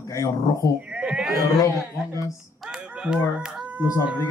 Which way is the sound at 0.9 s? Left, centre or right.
Centre.